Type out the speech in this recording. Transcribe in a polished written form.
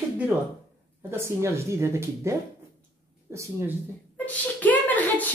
كديروها؟ هذا signal جديد، هذا كيدار، هذا signal جديد. هادشي كامل.